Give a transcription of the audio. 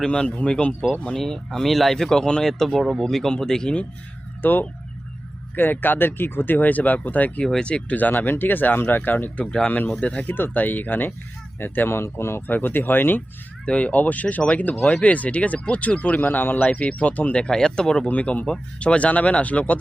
পরিমাণ ভূমিকম্প, মানে আমি লাইফে কখনো এত বড় ভূমিকম্প দেখিনি। তো কাদের কি ক্ষতি হয়েছে বা কোথায় কি হয়েছে একটু জানাবেন, ঠিক আছে? আমরা কারণ একটু গ্রামের মধ্যে থাকি তো, তাই এখানে তেমন কোনো ক্ষয়ক্ষতি হয়নি। তো অবশ্যই সবাই কিন্তু ভয় পেয়েছে, ঠিক আছে? প্রচুর পরিমাণ, আমার লাইফে প্রথম দেখা এত বড় ভূমিকম্প। সবাই জানাবেন আসলে কত।